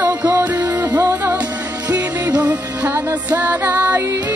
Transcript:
起こるほど君を離さない。